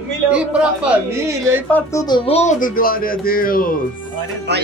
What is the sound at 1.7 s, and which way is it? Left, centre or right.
Speech, centre.